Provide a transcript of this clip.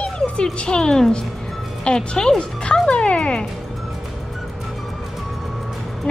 Bathing suit changed. It changed color.